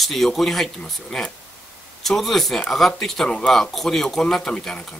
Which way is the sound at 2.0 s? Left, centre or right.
Centre.